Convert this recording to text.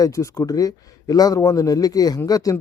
Juice ಕುಡ್ರಿ, ಇಲ್ಲಾಂದ್ರೆ ಒಂದು ನೆಲ್ಲಿಕಾಯಿ ಹಂಗೆ ತಿನ್ರಿ.